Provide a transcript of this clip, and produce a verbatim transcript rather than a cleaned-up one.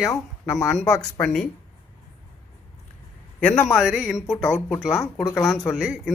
நம்ம அன்பாக்ஸ் பண்ணி எந்த மாதிரி இன்புட் அவுட்புட்லாம் கொடுக்கலான்னு சொல்லி.